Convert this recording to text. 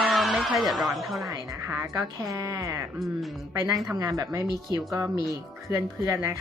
ไม่ค่อยเดือดร้อนเท่าไหร่นะคะ ก็แค่ไปนั่งทำงานแบบไม่มีคิวก็มีเพื่อนๆนะคะ